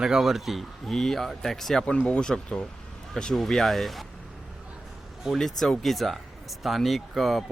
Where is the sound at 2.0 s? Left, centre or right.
Centre.